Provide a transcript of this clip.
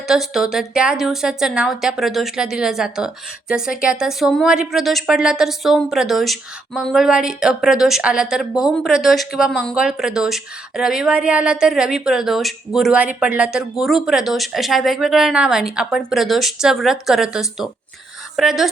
असतो तर त्या दिवसाचं नाव त्या प्रदोषला दिलं जातं. जसं की आता सोमवारी प्रदोष पडला तर सोम प्रदोष, मंगळवारी प्रदोष आला तर भौम प्रदोष किंवा मंगळ प्रदोष, रविवारी आला तर रवी प्रदोष, गुरुवारी पडला तर गुरु प्रदोष, अशा वेगवेगळ्या नावाने आपण प्रदोषचं व्रत करत असतो. प्रदोष.